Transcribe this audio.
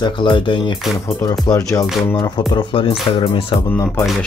Akalay'dan yepyeni fotoğraflar geldi. Onların fotoğrafları Instagram hesabından paylaştı.